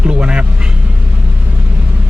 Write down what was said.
กลัวนะครับ